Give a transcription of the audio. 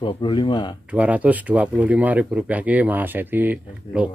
25. 225.000 rupiah ki Mahaseti.